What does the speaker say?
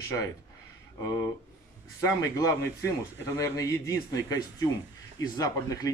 Мешает. Самый главный цимус, это, наверное, единственный костюм из западных.